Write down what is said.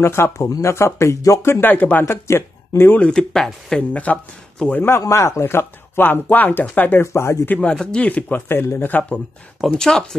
นะครับผมนะครับปีกยกขึ้นได้ประมาณสัก7 นิ้วหรือ 18 เซนนะครับสวยมากๆเลยครับความกว้างจากซ้ายไปขวาอยู่ที่ประมาณสัก20 กว่าเซนเลยนะครับผมชอบสี